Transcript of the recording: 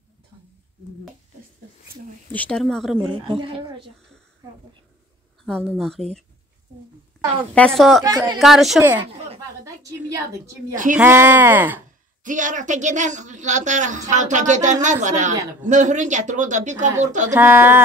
Dişlərim ağrımır. Alnın ağrıyır. Bəs o qarışıq. Kimyadır, kimya. Hə. Ziyarətə gedən, halta gedənlər var ha. Möhrün gətir, o da bir qab oradadır. Hə.